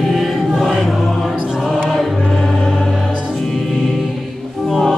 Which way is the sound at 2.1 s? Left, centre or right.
Centre.